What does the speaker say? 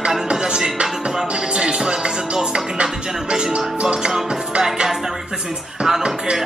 I don't do that shit, nigga, throw out paper tents. Fuck these adults fucking up the generation. Fuck Trump with his whack ass not replacements. I don't care.